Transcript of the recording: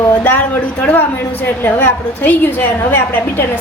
દાળ વડું તળવા માંડ્યું છે, એટલે હવે આપણું થઈ ગયું છે. અને હવે આપણે બીટરને.